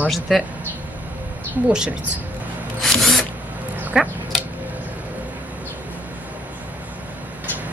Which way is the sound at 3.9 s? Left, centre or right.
Centre.